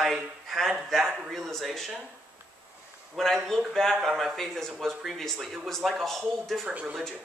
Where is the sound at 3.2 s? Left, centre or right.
Centre.